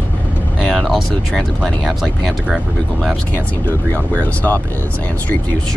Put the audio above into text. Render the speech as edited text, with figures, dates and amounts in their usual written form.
And also transit planning apps like Pantograph or Google Maps can't seem to agree on where the stop is, and Street View